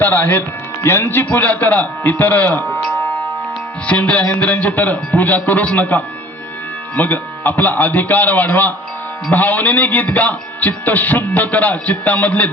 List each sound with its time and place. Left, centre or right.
0.0 s a man's voice: left
3.8 s a man's voice: centre